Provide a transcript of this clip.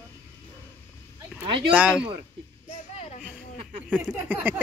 Ayuda, amor.